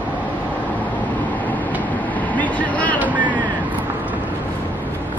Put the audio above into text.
Michelada Man!